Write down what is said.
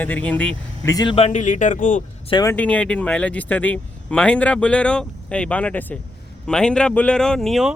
తిరిగింది. డీజిల్ బండి, లీటర్కు 17-18 మైలేజ్ ఇస్తుంది. మహీంద్రా బొలెరో, ఏ బానటేసే, మహీంద్రా బొలెరో నియో.